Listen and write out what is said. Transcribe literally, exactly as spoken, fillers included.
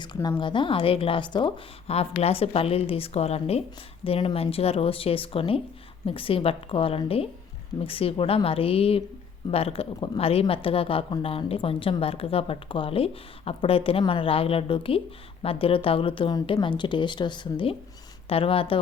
తీసుకున్నాం కదా, అదే గ్లాస్తో హాఫ్ గ్లాసు పల్లీలు తీసుకోవాలండి. దీనిని మంచిగా రోస్ట్ చేసుకొని మిక్సీ పట్టుకోవాలండి. మిక్సీ కూడా మరీ బరక మరీ మెత్తగా కాకుండా అండి, కొంచెం బరకగా పట్టుకోవాలి. అప్పుడైతేనే మన రాగి లడ్డూకి మధ్యలో తగులుతూ ఉంటే మంచి టేస్ట్ వస్తుంది. తర్వాత.